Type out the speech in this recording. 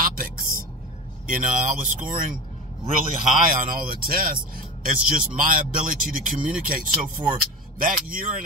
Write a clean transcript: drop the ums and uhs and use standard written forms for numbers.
Topics. You know, I was scoring really high on all the tests. It's just my ability to communicate. So for that year and